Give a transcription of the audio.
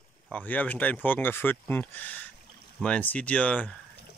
Auch hier habe ich einen kleinen Brocken gefunden. Man sieht hier.